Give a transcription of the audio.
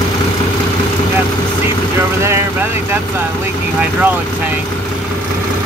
Got some seepage over there, but I think that's a leaking hydraulic tank.